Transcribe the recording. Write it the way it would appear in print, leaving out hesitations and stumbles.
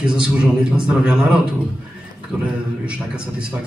Zasłużony dla zdrowia narodu, które już taka satysfakcja.